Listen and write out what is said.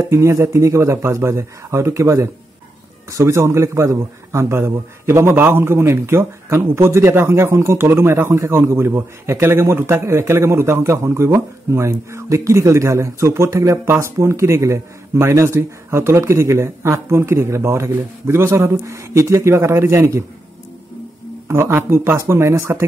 3 যায়, 3 কেইবাৰ যায়? 5 বাৰ যায়। আৰু এইটো কেইবাৰ যায়? 24 হৰণ কৰিলে কেইবাৰ যাব? 8 বাৰ যাব। এইবাৰ মই 12 হৰণ কৰিব নোৱাৰিম, কিয়? কাৰণ ওপৰত যদি এটা সংখ্যা হৰণ কৰোঁ, তলতো মই এটা সংখ্যা হৰণ কৰিব লাগিব। একেলগে মই দুটা সংখ্যা হৰণ কৰিব নোৱাৰিম। গতিকে কি থাকিল তেতিয়াহ'লে? চ' ওপৰত থাকিলে 5 পূৰণ কি থাকিলে? -2, আৰু তলত কি থাকিলে? 8 পূৰণ কি থাকিলে? 12 থাকিলে। বুজি পাইছা কথাটো? এতিয়া কিবা কাটা কাটি যায় নেকি? 8 5 পূৰণ -7।